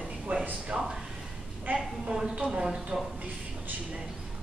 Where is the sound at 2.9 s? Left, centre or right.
Right.